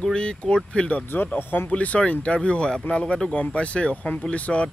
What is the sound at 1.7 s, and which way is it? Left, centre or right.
Speech, left.